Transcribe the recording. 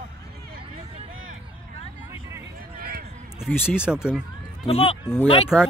If you see something, when we are practicing.